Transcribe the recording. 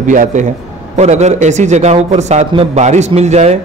भी आते हैं। और अगर ऐसी जगहों पर साथ में बारिश मिल जाए।